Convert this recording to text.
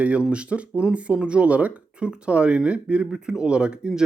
Yayılmıştır. Bunun sonucu olarak Türk tarihini bir bütün olarak